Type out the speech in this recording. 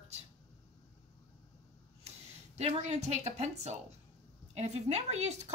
Then we're going to take a pencil. And if you've never used